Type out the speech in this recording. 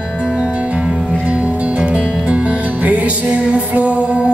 Pacing the floor.